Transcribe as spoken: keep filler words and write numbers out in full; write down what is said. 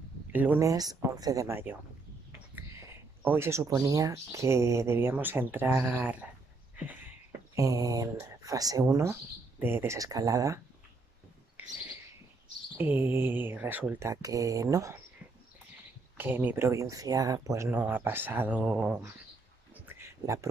Lunes once de mayo. Hoy se suponía que debíamos entrar en fase uno de desescalada y resulta que no, que mi provincia pues no ha pasado la prueba.